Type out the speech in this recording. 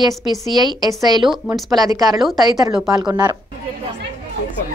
DSP, CI, ఎస్ఐలు, municipal అధికారులు తదితరులు పాల్గొన్నారు.